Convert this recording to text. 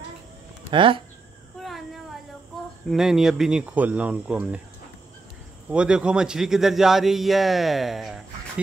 हैं? पुराने वालों को। नहीं नहीं, अभी नहीं खोलना उनको हमने। वो देखो मछली किधर जा रही है।